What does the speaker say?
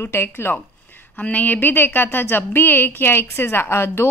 To take long. हमने ये भी देखा था जब भी एक या एक से दो।